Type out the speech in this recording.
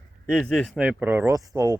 І здійсни пророцтва у